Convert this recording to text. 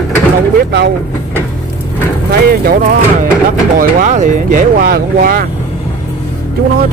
Đâu có biết đâu. Thấy chỗ đó đất bồi quá thì dễ qua con qua. Chú nói.